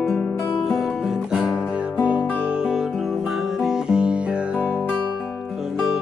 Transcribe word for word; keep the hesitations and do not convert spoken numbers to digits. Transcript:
Buongiorno Italia, buongiorno Maria, con gli